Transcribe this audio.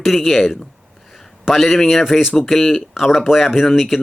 ഇട്ടിരിക്കുകയായിരുന്നു. പലരും ഇങ്ങനെ ഫേസ്ബുക്കിൽ അവിടെ പോയി അഭിനന്ദിക്കുന്നു.